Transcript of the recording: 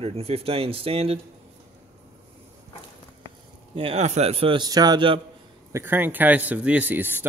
115 standard. Now after that first charge up, the crankcase of this is